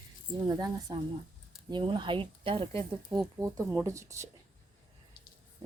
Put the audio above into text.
இவங்க தாங்க சாமான். இவங்களும் ஹைட்டாக இருக்குது. இது பூ பூத்து முடிஞ்சிடுச்சு.